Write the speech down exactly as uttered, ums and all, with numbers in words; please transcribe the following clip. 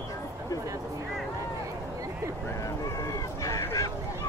Yeah.